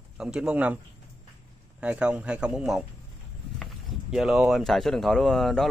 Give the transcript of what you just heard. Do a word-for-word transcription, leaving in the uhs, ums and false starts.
không chín bốn năm hai không hai không bốn một. Zalo em xài số điện thoại đó, đó.